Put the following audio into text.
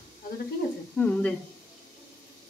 আলুটা ঠিক আছে? হুম, দে।